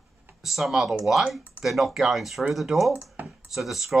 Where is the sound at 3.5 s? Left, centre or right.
Centre.